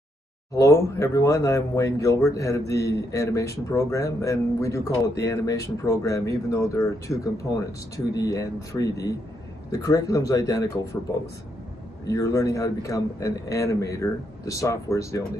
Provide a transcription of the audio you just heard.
Hello everyone, I'm Wayne Gilbert, head of the animation program, and we do call it the animation program even though there are two components, 2D and 3D. The curriculum's identical for both. You're learning how to become an animator. The software is the only